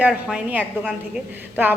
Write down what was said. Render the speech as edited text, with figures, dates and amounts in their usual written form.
আর হয়নি এক দোকান থেকে। তো।